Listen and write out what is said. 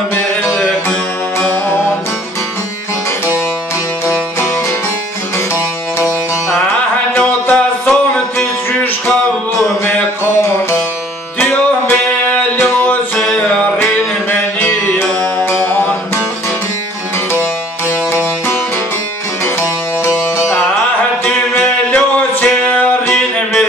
Me kon. Ah, nota sonë ti qysh ka me kon, dy me loqe rrinë me një jonë. Ah, dy me loqe rrinë me.